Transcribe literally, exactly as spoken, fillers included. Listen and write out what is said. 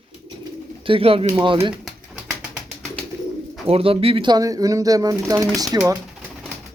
Tekrar bir mavi. Orada bir bir tane önümde hemen bir tane miski var.